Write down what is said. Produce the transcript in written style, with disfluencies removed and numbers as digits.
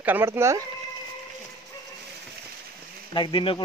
కనబడుతుందా? నాకు దీన్ని.